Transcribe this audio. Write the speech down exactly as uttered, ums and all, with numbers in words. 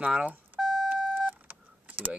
Model. See if I